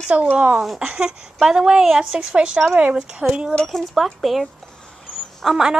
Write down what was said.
So long. By the way, I have 6 Foot Strawberry with Cody Littlekins Black Bear. I know.